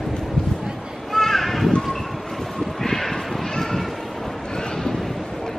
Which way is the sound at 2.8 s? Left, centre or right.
Centre.